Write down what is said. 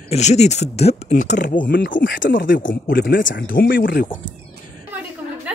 الجديد في الذهب نقربوه منكم حتى نرضيوكم، والبنات عندهم ما يوريوكم. السلام عليكم. البنات.